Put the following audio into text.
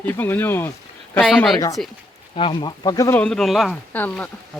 இப்போ கொஞ்சம் கஷ்டமாக இருக்கான். ஆமாம், பக்கத்தில் வந்துட்டோம்ல. ஆமாம்.